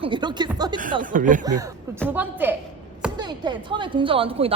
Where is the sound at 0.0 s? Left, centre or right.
Centre.